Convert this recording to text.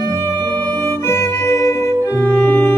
(no speech)